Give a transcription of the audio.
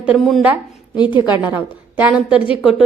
तर मुंडा इथे काढणार आहोत. त्यानंतर जी कटोरी.